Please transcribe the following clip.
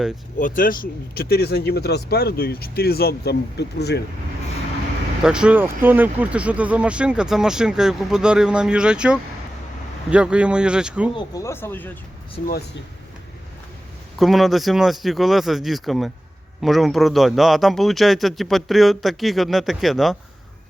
Оце ж 4 см спереду і 4 ззаду, там під пружину. Так що, хто не в курсі, що це за машинка, це машинка, яку подарив нам їжачок. Дякуємо їжачку. Воно колеса лежать 17. Кому треба 17 колеса з дисками, можемо продати. Да? А там виходить, типа, три таких, одне таке, да?